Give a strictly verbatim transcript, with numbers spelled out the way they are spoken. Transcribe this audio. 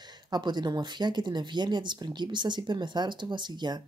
Από την ομορφιά και την ευγένεια της πριγκίπισσας είπε με θάρρος στο βασιλιά.